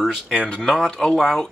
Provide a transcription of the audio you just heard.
And not allow